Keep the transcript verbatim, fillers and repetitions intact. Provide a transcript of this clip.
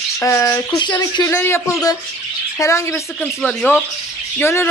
Ee, kuşların kürleri yapıldı. Herhangi bir sıkıntıları yok. Gönül